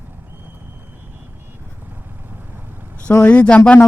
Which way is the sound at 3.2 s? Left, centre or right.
Left.